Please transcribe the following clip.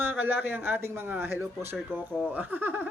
Mga kalaki ang ating mga hello po Sir Coco.